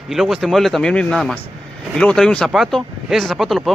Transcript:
Y luego este mueble también, miren nada más. Y luego trae un zapato. Ese zapato lo podemos